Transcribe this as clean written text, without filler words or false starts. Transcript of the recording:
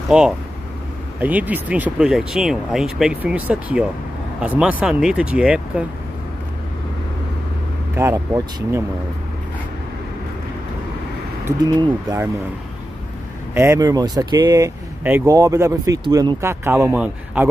Ó, a gente destrincha o projetinho, a gente pega e filma isso aqui, ó. As maçanetas de época. Cara, portinha, mano. Tudo num lugar, mano. É, meu irmão, isso aqui é igual obra da prefeitura, nunca acaba, mano.